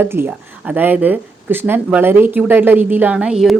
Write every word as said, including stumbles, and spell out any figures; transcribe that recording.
ലിയ. അതായത് കൃഷ്ണൻ വളരെ ക്യൂട്ടായിട്ടുള്ള രീതിയിലാണ് ഈ ഒരു.